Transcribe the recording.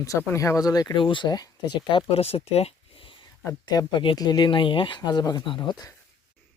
आमचा पण ह्या बाजूला इकडे ऊस आहे, त्याची काय परिस्थिती आहे अद्याप बघितलेली नाही आहे, आज बघणार आहोत.